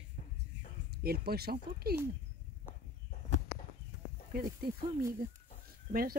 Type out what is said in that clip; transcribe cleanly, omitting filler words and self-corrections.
Ele põe só um pouquinho. Pena que tem formiga. Também.